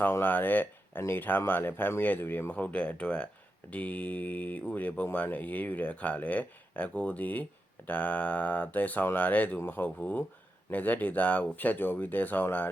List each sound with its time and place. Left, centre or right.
0.0 s speech: left